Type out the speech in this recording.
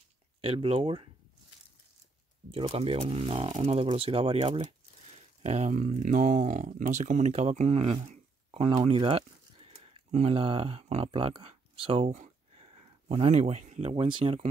El blower. Yo lo cambié a uno de velocidad variable. No se comunicaba con la unidad, con la placa. So, bueno, anyway, les voy a enseñar cómo.